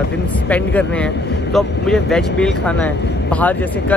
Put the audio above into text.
दिन स्पेंड करने हैं, तो अब मुझे वेज मील खाना है बाहर। जैसे कल।